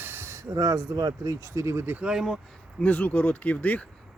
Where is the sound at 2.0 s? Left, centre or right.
Centre.